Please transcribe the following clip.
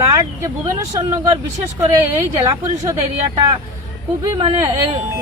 যে ভুবনেশ্বরনগর বিশেষ করে এই জেলা পরিষদ এরিয়াটা খুবই মানে এই